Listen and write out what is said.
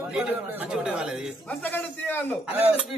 మంచిగా ఉంటుంది వాళ్ళది. అంతకంటే తీయ అన్నావు.